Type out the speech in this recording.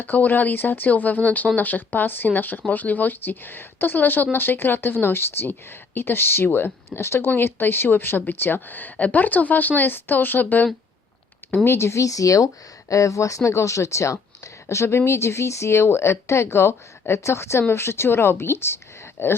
Taką realizacją wewnętrzną naszych pasji, naszych możliwości. To zależy od naszej kreatywności i też siły, szczególnie tutaj siły przebycia. Bardzo ważne jest to, żeby mieć wizję własnego życia, żeby mieć wizję tego, co chcemy w życiu robić.